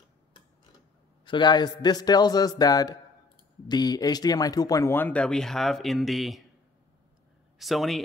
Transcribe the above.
So guys, this tells us that the HDMI 2.1 that we have in the Sony